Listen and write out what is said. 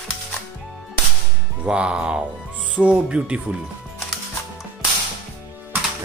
Wow, so beautiful.